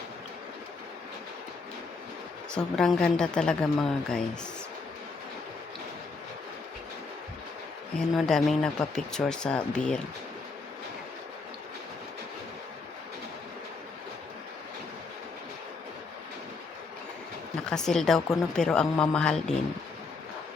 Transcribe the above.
Sobrang ganda talaga, mga guys. Ayan o, daming nagpa-picture sa beer. Nakasil daw kuno pero ang mamahal din.